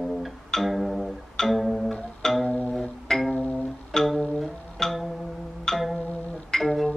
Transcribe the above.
(no speech)